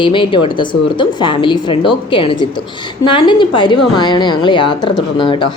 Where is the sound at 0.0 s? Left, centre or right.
Centre.